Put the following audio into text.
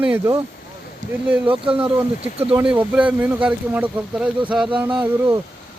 ಇದು ಇಲ್ಲಿ ಲೋಕಲ್ನವರು ಒಂದು ಚಿಕ್ಕ ದೋಣಿ ಒಬ್ಬರೇ ಮೀನುಗಾರಿಕೆ ಮಾಡೋಕೆ ಹೋಗ್ತಾರೆ. ಇದು ಸಾಧಾರಣ ಇವರು.